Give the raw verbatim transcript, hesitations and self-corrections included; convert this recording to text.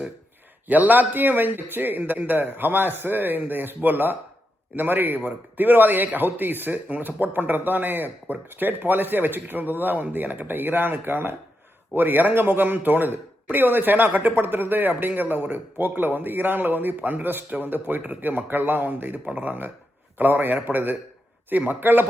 எல்லாத்தையும் வச்சு இந்த இந்த ஹமாஸு, இந்த ஹெஸ்போல்லா, இந்த மாதிரி ஒரு தீவிரவாத இயக்க ஹவுத்தீஸு, இவங்களை சப்போர்ட் பண்ணுறது தானே ஒரு ஸ்டேட் பாலிசியாக வச்சுக்கிட்டு இருந்தது தான் வந்து எனக்கிட்ட ஈரானுக்கான ஒரு இறங்கு முகம்னு தோணுது. இப்படி வந்து சைனா கட்டுப்படுத்துறது அப்படிங்கிற ஒரு போக்கில் வந்து ஈரானில் வந்து இப்போ அன்ரெஸ்ட் வந்து போயிட்டுருக்கு. மக்கள்லாம் வந்து இது பண்ணுறாங்க, கலவரம் ஏற்படுது. சரி, மக்களை.